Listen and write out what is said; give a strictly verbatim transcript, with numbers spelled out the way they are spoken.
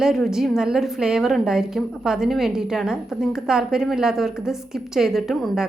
രുചിയും നല്ലൊരു ഫ്ലേവർ ഉണ്ടായിരിക്കും. അപ്പോൾ അതിന് വേണ്ടിയിട്ടാണ്. അപ്പോൾ നിങ്ങൾക്ക് താല്പര്യമില്ലാത്തവർക്ക് ഇത് സ്കിപ്പ് ചെയ്തിട്ടും ഉണ്ടാക്കാം.